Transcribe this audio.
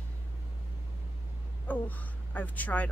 Oh, I've tried